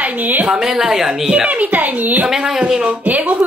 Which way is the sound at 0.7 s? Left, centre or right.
Centre.